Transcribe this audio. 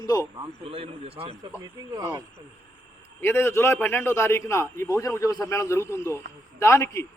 ఏదైతే జూలై 12వ తారీఖున ఈ బహుజన ఉద్యోగ సమ్మేళనం జరుగుతుందో దానికి